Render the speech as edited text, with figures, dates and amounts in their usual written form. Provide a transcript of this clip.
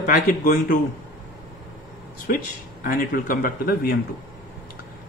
Packet going to switch and it will come back to the VM2.